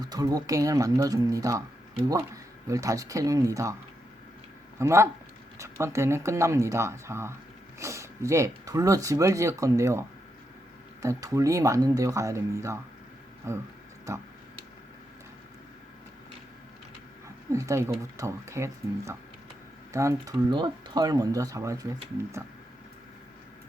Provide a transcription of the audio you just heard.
돌곡괭이를 만들어줍니다. 그리고 이걸 다시 캐줍니다. 그러면 첫 번째는 끝납니다. 자, 이제 돌로 집을 지을 건데요. 일단 돌이 많은 데로 가야 됩니다. 아유, 됐다. 일단 이거부터 캐겠습니다. 일단 돌로 털 먼저 잡아주겠습니다.